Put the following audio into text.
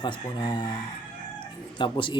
Po na tapos.